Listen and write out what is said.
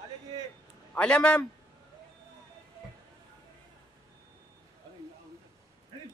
Alia ma'am.